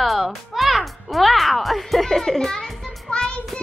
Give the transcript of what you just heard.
Wow. Wow. A lot of surprises.